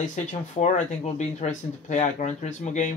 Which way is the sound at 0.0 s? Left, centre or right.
Left.